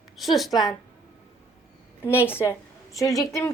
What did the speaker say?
Sus lan. Neyse. Söyleyecektim.